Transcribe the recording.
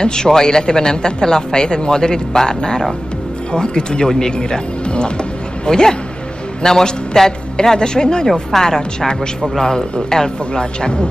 Soha életében nem tette le a fejét egy madridi párnára? Hát ki tudja, hogy még mire. Na, ugye? Na most, tehát ráadásul egy nagyon fáradtságos elfoglaltság.